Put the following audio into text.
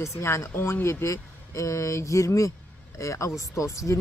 Yani 17 20 Ağustos.